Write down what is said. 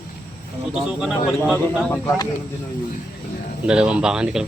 Tutusukan na, palit bagong tali. Dalawang baka, hindi ko.